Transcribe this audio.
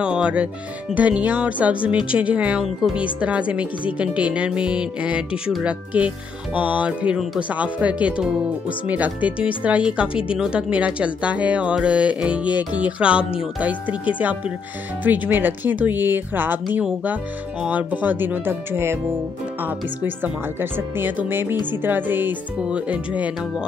और धनिया और सब्ज़ मिर्चें जो हैं उनको भी इस तरह से मैं किसी कंटेनर में टिश्यू रख के और फिर उनको साफ़ करके तो उसमें रख देती हूँ। इस तरह ये काफ़ी दिनों तक मेरा चलता है और ये है कि ये ख़राब नहीं होता। इस तरीके से आप फ्रिज में रखें तो ये ख़राब नहीं होगा और बहुत दिनों तक जो है वो आप इसको इस्तेमाल कर सकते हैं। तो मैं भी इसी तरह से इसको जो है ना।